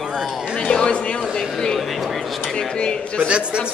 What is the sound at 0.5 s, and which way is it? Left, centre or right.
Speech, left.